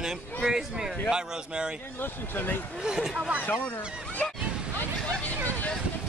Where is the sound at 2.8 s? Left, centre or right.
Centre.